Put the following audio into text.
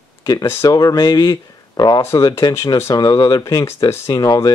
Getting a silver maybe, but also the attention of some of those other pinks that's seen all the